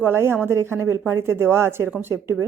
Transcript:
গলায় আমাদের এখানে বেলপাহাড়িতে দেওয়া আছে এরকম সেফটি বেল্ট।